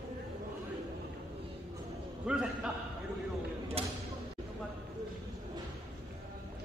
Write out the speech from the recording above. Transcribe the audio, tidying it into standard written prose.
둘, 셋, 다.